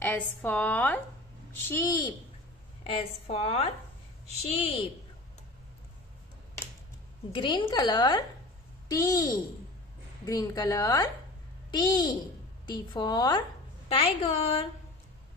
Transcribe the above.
S for sheep. S for sheep. Green color, T. Green color, T. T for tiger.